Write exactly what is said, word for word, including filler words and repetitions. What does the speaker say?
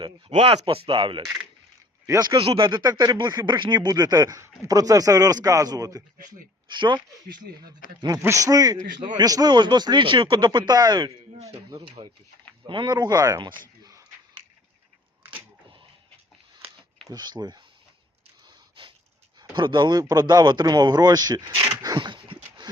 Вас поставлять. Я ж кажу, на детекторі блих- брехні будете про це все розказувати. Пішли, Що? пішли на детектор. Ну пішли. Пішли, ось до слідчої допитають. Все, не ругайтесь. Ми не ругаємось. Пішли. Продали, продав, отримав гроші.